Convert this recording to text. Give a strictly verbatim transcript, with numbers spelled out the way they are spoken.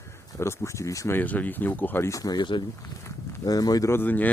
rozpuściliśmy, jeżeli ich nie ukochaliśmy, jeżeli, moi drodzy, nie